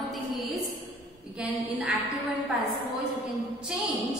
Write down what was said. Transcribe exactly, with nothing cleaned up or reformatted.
Thing is, you can in active and passive voice you can change.